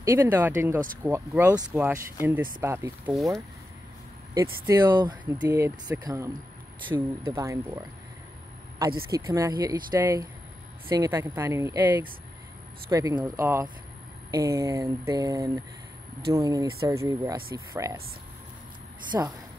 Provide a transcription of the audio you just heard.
Even though I didn't grow squash in this spot before, it still did succumb to the Vineborer. I just keep coming out here each day, seeing if I can find any eggs, scraping those off, and then doing any surgery where I see frass. So